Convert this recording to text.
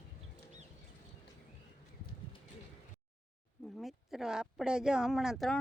મિત્રો, આપણે જો હમણાં 3.